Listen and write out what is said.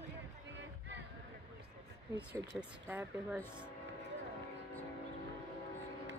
These are just fabulous.